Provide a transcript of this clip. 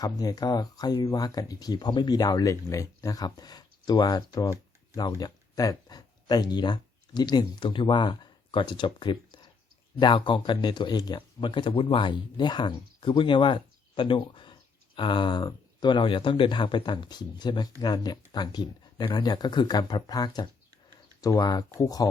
ครับเนี่ยก็ค่อยว่ากันอีกทีเพราะไม่มีดาวเล็งเลยนะครับ ตัว เราเนี่ยแต่อย่างนี้นะนิดหนึ่งตรงที่ว่าก่อนจะจบคลิป ดาวกองกันในตัวเองเนี่ยมันก็จะวุ่นวายได้ห่างคือพูดง่ายว่าตนุ ตัวเราเนี่ยต้องเดินทางไปต่างถิ่นใช่ไหมงานเนี่ยต่างถิ่น ดังนั้นเนี่ยก็คือการพลัดพรากจาก ตัวคู่ครอง